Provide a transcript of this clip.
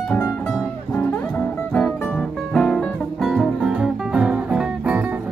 (no speech)